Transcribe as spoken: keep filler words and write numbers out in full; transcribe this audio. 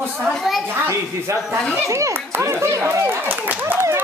Sí, sí, salta. ¿Está bien? Sí, sí.